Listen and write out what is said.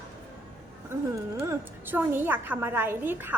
ช่วงนี้อยากทำอะไรรีบท